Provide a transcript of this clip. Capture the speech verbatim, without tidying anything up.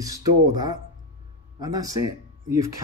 Store that, and that's it. You've